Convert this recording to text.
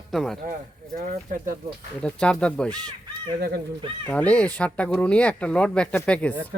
তোমার। হ্যাঁ, এটা 4 দাঁত বয়স। এটা 4 দাঁত বয়স। এই দেখেন ঝুলটা। তাহলে এই 7টা গরু নিয়ে একটা লট বা একটা প্যাকেজ। একটা।